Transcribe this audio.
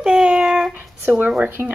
There. So we're working